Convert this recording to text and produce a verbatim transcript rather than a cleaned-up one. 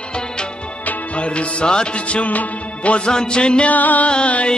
ہر ساتہٕ چھم بوزان چٲنۍ۔